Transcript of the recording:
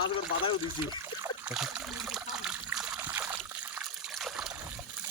বাধাও দিছি।